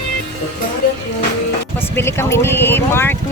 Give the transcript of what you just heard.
Tapos bili kami ni Mark.